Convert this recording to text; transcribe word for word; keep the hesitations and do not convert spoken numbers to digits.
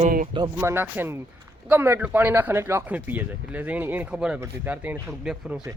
ટબમાં નાખે ને ગમે એટલું પાણી નાખે ને એટલું આખું પીએ જાય, એટલે એને એને ખબર ન પડતી. ત્યારે તો એને થોડુંક દેખફરું છે.